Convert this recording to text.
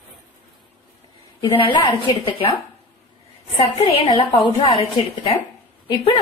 இதை நல்லா அரைச்சி எடுத்துக்கலாம். சர்க்கரையை நல்லா பவுடரா அரைச்சி எடுத்துட்டேன். இப்போ